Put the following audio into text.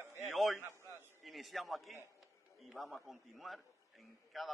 Y hoy iniciamos aquí y vamos a continuar en cada